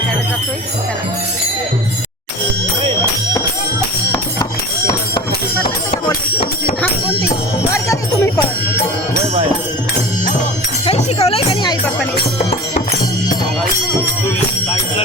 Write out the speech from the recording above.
बघायला जातोय. चला. पद्धत का बोलायची तुमची? हा, कोणती वारकरी तुम्ही पण? काही शिकवलंय का नाही आई बापाने?